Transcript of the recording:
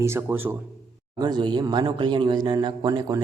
શકો છો. આગળ જોઈએ, માનવ કલ્યાણ યોજનાના કોને કોને